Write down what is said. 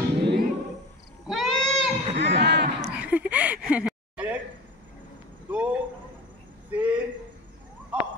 1, 2, 3, up.